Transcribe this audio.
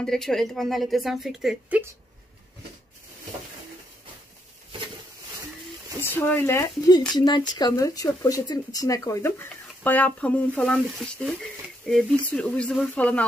Direkt şöyle eldivenlerle dezenfekte ettik. Şöyle içinden çıkanları çöp poşetin içine koydum. Bayağı pamuğum falan bitmişti. Bir sürü ıvır zıvır falan aldım.